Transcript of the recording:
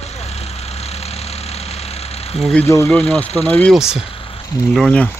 Увидел Леню, остановился. Леня.